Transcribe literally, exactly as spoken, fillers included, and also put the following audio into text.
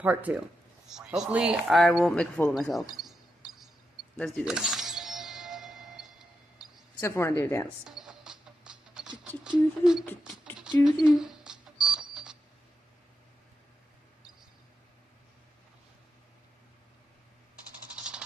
Part two. Hopefully, I won't make a fool of myself. Let's do this. Except for when I do a dance.